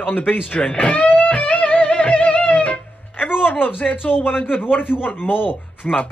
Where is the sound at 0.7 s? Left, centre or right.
Left.